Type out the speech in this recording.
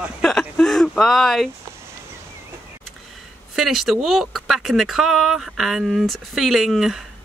Bye. Finished the walk, back in the car and feeling